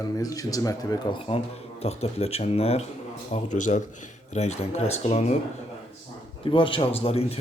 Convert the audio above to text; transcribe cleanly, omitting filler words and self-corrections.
İkinci mərtəbəyə qalxan taxta pilləkənlər ağ gözəl rəngdən kraskalanıb. Divar kağızları.